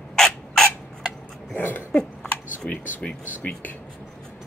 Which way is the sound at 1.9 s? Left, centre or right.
Left.